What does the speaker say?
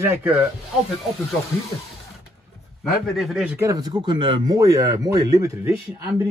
Is eigenlijk altijd op en top genieten. Nou hebben we voor deze caravan natuurlijk ook een mooie limited edition aanbieding.